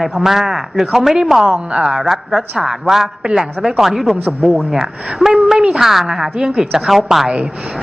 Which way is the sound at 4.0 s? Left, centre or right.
Centre.